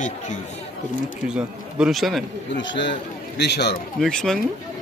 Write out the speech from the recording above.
200. 1200'den. Birinchilar ne? Birinchilar 5,5. Nukusmanmi?